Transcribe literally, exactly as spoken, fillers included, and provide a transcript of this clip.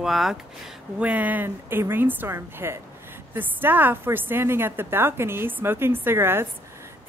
Walk when a rainstorm hit. The staff were standing at the balcony smoking cigarettes.